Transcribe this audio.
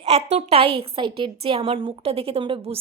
এতটাই এক্সাইটেড যে আমার মুখটা দেখে তোমরা বুঝতে।